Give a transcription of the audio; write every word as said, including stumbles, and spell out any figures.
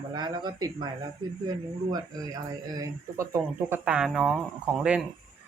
หมดแล้วแล้วก็ติดใหม่แล้วเพื่อนๆมุ้งลวดเอ่ยอะไรเอ่ยตุ๊กตงตุ๊กตาน้องของเล่น